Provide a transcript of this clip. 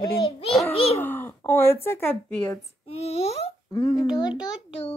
Блін. Ой, це капець. Ду-ду-ду.